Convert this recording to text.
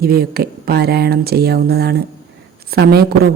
ഇവയൊക്കെ പാരായണം ചെയ്യാവുന്നതാണ്. സമയക്കുറവ്.